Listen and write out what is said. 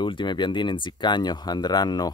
Le ultime piantine in siccagno andranno